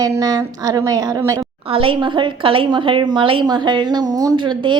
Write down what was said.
என்ன? அருமை அருமை. அலைமகள், கலைமகள், மலைமகள்னு 3.